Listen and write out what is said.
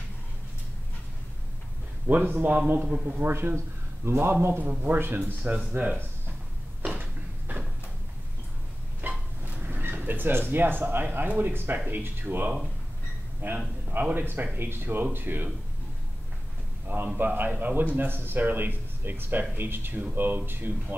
What is the law of multiple proportions? The law of multiple proportions says this. It says, yes, I would expect H2O, and I would expect H2O2, but I wouldn't necessarily expect H2O 2.